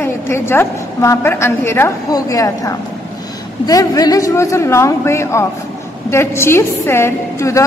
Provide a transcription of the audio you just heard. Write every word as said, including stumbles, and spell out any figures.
थे जब वहाँ पर अंधेरा हो गया था। Their village was a long way off. Their chief said to the